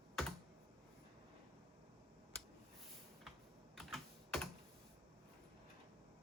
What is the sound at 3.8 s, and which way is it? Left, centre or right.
Computer keyboard, centre.